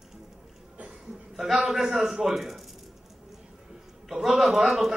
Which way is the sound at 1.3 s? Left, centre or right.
Centre.